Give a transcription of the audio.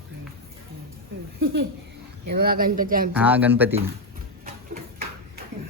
हे बघा गणपती आमचे. हा गणपती.